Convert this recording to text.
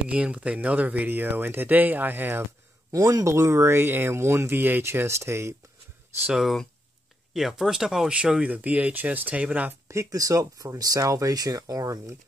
Again with another video, and today I have one Blu-ray and one VHS tape. So, yeah, first up I will show you the VHS tape, and I picked this up from Salvation Army.